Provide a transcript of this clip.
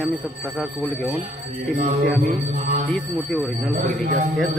आमी प्रसाद कौल घेवन ती मुर्ती आमी तीच मुर्ती ओरिजिनल पयलींची आसा तेच.